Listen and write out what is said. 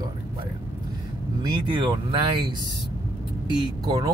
Vaya. Nítido, nice. Y con